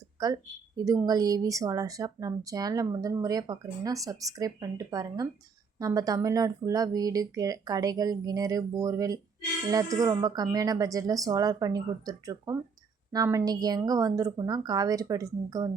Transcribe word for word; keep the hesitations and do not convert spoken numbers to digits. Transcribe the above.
வாழ்த்துக்கள். இது உங்கள் AV solar shop. நம்ம சேனலை முதன் முறையாக பார்க்குறீங்கன்னா சப்ஸ்கிரைப் பண்ணிட்டு பாருங்கள். நம்ம தமிழ்நாடு ஃபுல்லாக வீடு, கி கடைகள், கிணறு, போர்வெல் எல்லாத்துக்கும் ரொம்ப கம்மியான பட்ஜெட்டில் சோலார் பண்ணி கொடுத்துட்ருக்கோம். நாம் இன்றைக்கி எங்கே வந்திருக்கோம்னா காவேரிப்பட்டினத்துக்கு வந்து.